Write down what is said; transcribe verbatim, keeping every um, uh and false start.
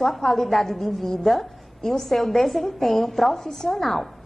Sua qualidade de vida e o seu desempenho profissional.